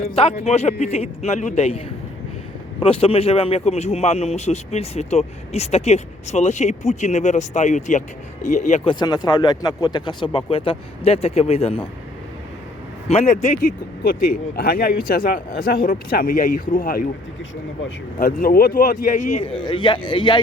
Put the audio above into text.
Так може піти й на людей. Просто ми живемо в якомусь гуманному суспільстві, то із таких сволочей Путіни виростають, як оце натравлюють на котика собаку. Це де таке видано? У мене дикі коти ганяються за горобцями, я їх ругаю. Тільки що не бачив. А, ну, от я.